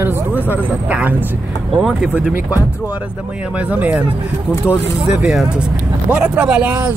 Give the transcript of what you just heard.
Menos 2 horas da tarde. Ontem foi dormir 4 horas da manhã, mais ou menos, com todos os eventos. Bora trabalhar.